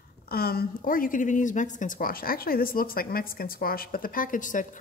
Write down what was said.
Or you could even use Mexican squash. Actually, this looks like Mexican squash, but the package said